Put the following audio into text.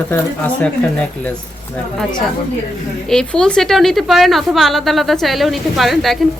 আছে একটা নেকলেস। আচ্ছা, এই ফুল সেটটাও নিতে পারেন অথবা আলাদা আলাদা চাইলেও নিতে পারেন। দেখেন।